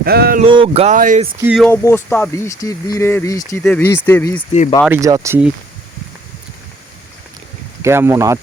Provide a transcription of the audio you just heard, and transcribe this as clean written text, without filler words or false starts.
Hello guys, কি অবস্থা? বৃষ্টির দিনে বৃষ্টিতে ভিজতে ভিজতে বাড়ি যাচ্ছি। কেমন?